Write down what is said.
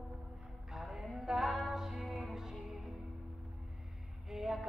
カレンダーの印。部屋。